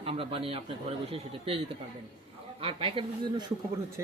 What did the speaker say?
আমরা বানিয়ে আপনার ঘরে বসে সেটা পেয়ে যেতে পারবেন। আর পাইকারদের জন্য সুখবর হচ্ছে।